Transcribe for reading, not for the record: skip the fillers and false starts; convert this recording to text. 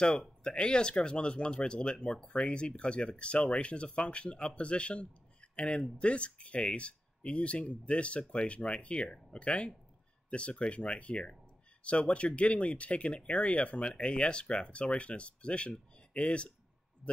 So the AS graph is one of those ones where it's a little bit more crazy because you have acceleration as a function of position. And in this case, you're using this equation right here, okay? This equation right here. So what you're getting when you take an area from an AS graph, acceleration as position, is the